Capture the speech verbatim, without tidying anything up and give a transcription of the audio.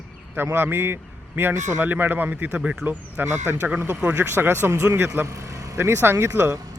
त्यामुळे आम्ही मी आणि सोनाली मॅडम आम्ही तिथं भेटलो त्यांना, त्यांच्याकडून तो प्रोजेक्ट सगळा समजून घेतला. त्यांनी सांगितलं.